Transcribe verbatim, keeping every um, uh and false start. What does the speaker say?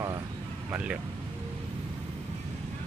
Mãnh liệt.